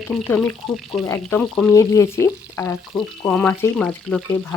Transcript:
কিন্তু আমি খুব একদম কমিয়ে দিয়েছি, আর খুব কম আঁচেই মাছগুলোকে।